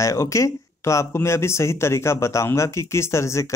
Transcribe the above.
है। ओके, तो आपको मैं अभी सही तरीका बताऊंगा कि किस तरह से।